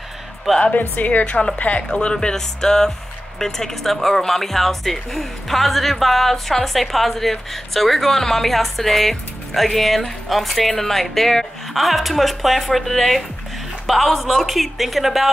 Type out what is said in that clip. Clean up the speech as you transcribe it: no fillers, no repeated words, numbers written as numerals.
But I've been sitting here trying to pack a little bit of stuff. Been taking stuff over mommy house. Positive vibes, trying to stay positive. So we're going to mommy house today. Again, I'm staying the night there. I don't have too much planned for today, but I was low-key thinking about